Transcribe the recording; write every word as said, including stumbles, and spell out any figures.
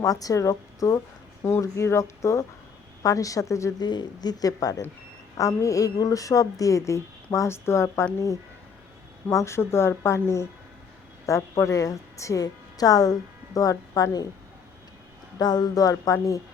মাছের রক্ত, মুরগির রক্ত পানির সাথে যদি দিতে পারেন। আমি এগুলো সব দিয়ে দিই, মাছ ধোয়ার পানি, মাংস ধোয়ার পানি, তারপরে হচ্ছে চাল ধোয়ার পানি, ডাল ধোয়ার পানি।